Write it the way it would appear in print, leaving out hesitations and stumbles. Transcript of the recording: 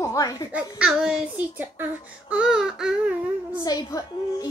Like I want to see to So you put.